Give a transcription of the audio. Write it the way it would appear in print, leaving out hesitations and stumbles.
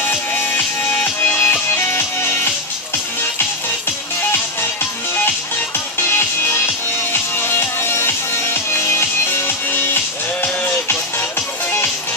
(no speech)